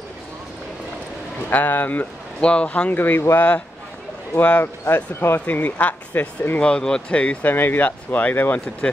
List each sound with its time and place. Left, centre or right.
1.5 s speech: left
2.9 s speech: left
6.6 s speech: centre
7.5 s speech: left